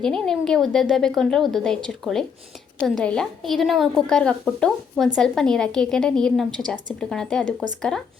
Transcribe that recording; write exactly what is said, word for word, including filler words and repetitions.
ನಿಮಗೆ ಉದ್ದುದ್ದ ಬೇಕು ಅಂದರೆ ಉದ್ದುದ್ದ ಹೆಚ್ಚಿಟ್ಕೊಳ್ಳಿ, ತೊಂದರೆ ಇಲ್ಲ. ಇದನ್ನು ಕುಕ್ಕರ್ಗೆ ಹಾಕ್ಬಿಟ್ಟು ಒಂದು ಸ್ವಲ್ಪ ನೀರು ಹಾಕಿ, ಏಕೆಂದರೆ ನೀರಿನ ಅಂಶ ಜಾಸ್ತಿ ಬಿಟ್ಕೊಳತ್ತೆ, ಅದಕ್ಕೋಸ್ಕರ.